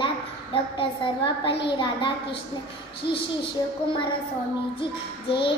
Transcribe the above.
Doctor Sarvepalli Radhakrishnan, Shri Shri Shivakumara Swamiji, J.